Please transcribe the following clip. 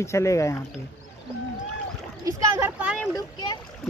चलेगा यहाँ पे। इसका घर पानी में डूब के।